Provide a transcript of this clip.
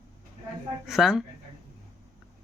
सांग.